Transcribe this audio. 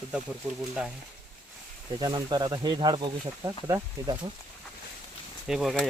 सुद्धा भरपूर बुंडा आहे. त्याच्यानंतर आता हे झाड बघू शकता दादा, हे दाखव, हे बघा.